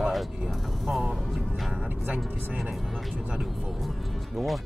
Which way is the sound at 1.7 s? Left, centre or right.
Right.